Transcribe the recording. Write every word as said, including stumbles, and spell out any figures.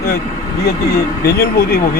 이게 저기 매뉴얼 모드에 보면.